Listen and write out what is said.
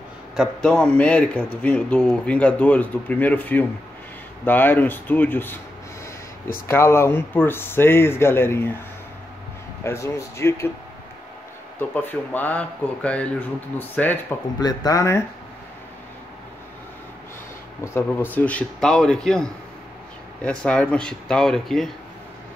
Capitão América do Vingadores, do primeiro filme, da Iron Studios, escala 1:6, galerinha. Faz uns dias que eu tô pra filmar, colocar ele junto no set pra completar, né? Mostrar pra você o Chitauri aqui, ó. Essa arma Chitauri aqui.